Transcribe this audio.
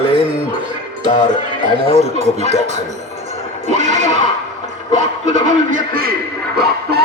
তার অমর কবিতাখানি। রক্ত যখন দিয়েছি, রক্ত।